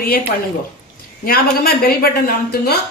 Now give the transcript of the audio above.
பண்ணுங்க. ஞாபகமாக bell button அமுத்துங்க.